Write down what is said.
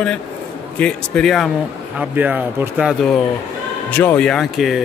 Che speriamo abbia portato gioia anche